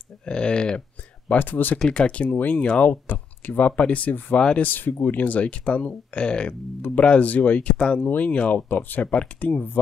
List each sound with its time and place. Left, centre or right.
0.2 s speech: centre
1.3 s speech: left
1.8 s speech: centre
2.2 s speech: left
8.0 s speech: left
8.3 s speech: left
9.1 s speech: left